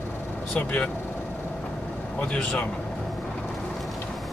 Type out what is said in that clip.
Sobie odjeżdżamy.